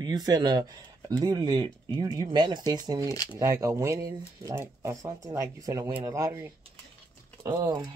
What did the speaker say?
You finna literally, you manifesting it like a winning, like or something, like you finna win a lottery.